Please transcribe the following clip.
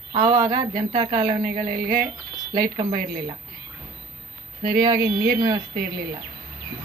ಆವಾಗ ಜನತಾ ಕಾಲೋನಿಗಳಿಗೆ ಲೈಟ್ ಕಂಬ ಇರಲಿಲ್ಲ, ಸರಿಯಾಗಿ ನೀರಿನ ವ್ಯವಸ್ಥೆ ಇರಲಿಲ್ಲ.